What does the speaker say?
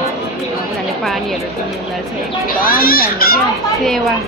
उनीहरूले पानीहरू दिनुहुँदैछ, एकदम राम्रो क्या सेवा।